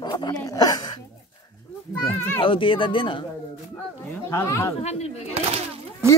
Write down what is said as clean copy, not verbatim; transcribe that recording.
अब त्यो यता दिएन।